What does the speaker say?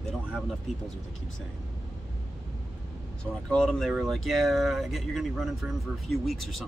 They don't have enough people is what they keep saying. So when I called them, they were like, yeah, I get you're going to be running for him for a few weeks or something.